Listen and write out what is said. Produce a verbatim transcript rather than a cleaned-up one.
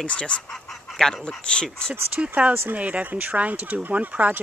Things just gotta look cute. Since two thousand eight, I've been trying to do one project.